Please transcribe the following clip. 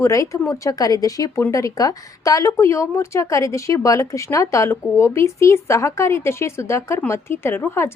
ರೈತ ಮೋರ್ಚಾ ಕಾರ್ಯದರ್ಶಿ ಪುಂಡರಿಕ, ತಾಲೂಕು ಯುವ ಮೋರ್ಚಾ ಕಾರ್ಯದರ್ಶಿ ಬಾಲಕೃಷ್ಣ, ತಾಲೂಕು ಒಬಿಸಿ ಸಹ ಕಾರ್ಯದರ್ಶಿ ಸುಧಾಕರ್ ಮತ್ತಿತರರು ಹಾಜರಿದ್ದರು.